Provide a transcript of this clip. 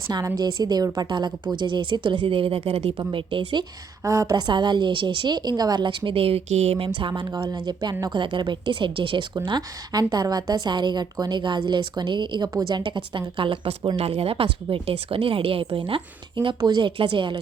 స్నానం చేసి దేవుడి పటాలకు పూజ చేసి తులసిదేవి దగ్గర దీపం పెట్టేసి ప్రసాదాలు చేసేసి ఇంకా వరలక్ష్మీదేవికి ఏమేమి సామాన్ కావాలని చెప్పి అన్న ఒక దగ్గర పెట్టి సెట్ చేసేసుకున్నా. అండ్ తర్వాత శారీ కట్టుకొని గాజులు వేసుకొని, ఇక పూజ అంటే ఖచ్చితంగా కళ్ళకు పసుపు ఉండాలి కదా, పసుపు పెట్టేసుకొని రెడీ అయిపోయినా. ఇంకా పూజ ఎట్లా చేయాలో.